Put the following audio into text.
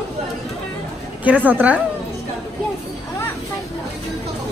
¿Quieres otra? Yes, I want five.